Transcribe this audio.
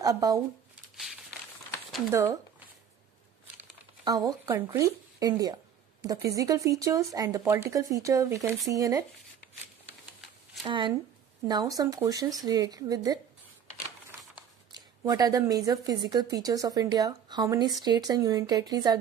About our country India. The physical features and the political feature we can see in it. And now some questions related with it. What are the major physical features of India? How many states and union territories are